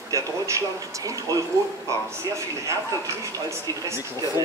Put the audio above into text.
Der Deutschland und Europa sehr viel härter trifft als den Rest der Welt.